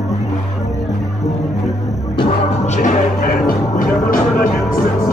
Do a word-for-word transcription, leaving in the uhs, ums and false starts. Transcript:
She we never again since.